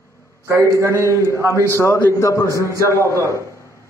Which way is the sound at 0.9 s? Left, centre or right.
Left.